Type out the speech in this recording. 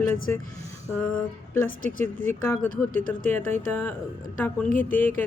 जे प्लास्टिकचे जे कागद होते तर ते आता इथं टाकून घेते. एका.